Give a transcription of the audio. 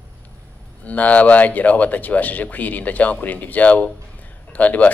N'abageraho batakibashije kwirinda cyangwa kurinda ibyabo kandi.